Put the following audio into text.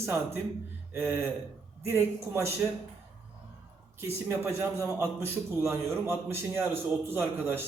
Santim. Direkt kumaşı kesim yapacağım zaman 60'ı kullanıyorum. 60'ın yarısı 30 arkadaşlar.